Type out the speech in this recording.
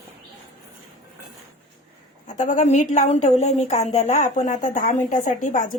आता बघा, मीठ लावून ठेवलंय मी कांद्याला. आपण आता 10 मिनिटासाठी बाजूला.